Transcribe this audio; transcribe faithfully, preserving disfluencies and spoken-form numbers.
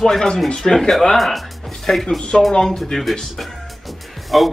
Why it hasn't been streaming. Look at that. It's taken them so long to do this. Oh.